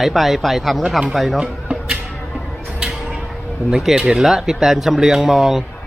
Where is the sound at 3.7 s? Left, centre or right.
Centre.